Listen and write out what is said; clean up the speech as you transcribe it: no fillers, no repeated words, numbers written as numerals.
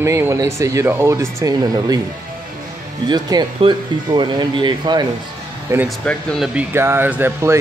Mean when they say you're the oldest team in the league. You just can't put people in the NBA Finals and expect them to beat guys that play.